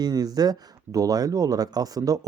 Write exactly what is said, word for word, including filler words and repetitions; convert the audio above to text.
Dolaylı olarak aslında.